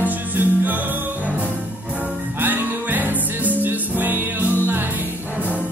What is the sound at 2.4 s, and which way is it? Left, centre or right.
Music, right.